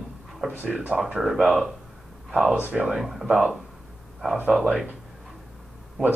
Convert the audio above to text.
I proceeded to talk to her about how I was feeling, about how I felt like what's